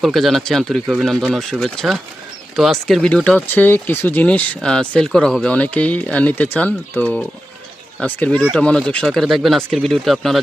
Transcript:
সকলকে জানাচ্ছি আন্তরিক অভিনন্দন ও শুভেচ্ছা। তো আজকের ভিডিওটা হচ্ছে কিছু জিনিস সেল করা হবে, অনেকেই নিতে চান। তো আজকের ভিডিওটা মনোযোগ সহকারে দেখবেন। আজকের ভিডিওতে আপনারা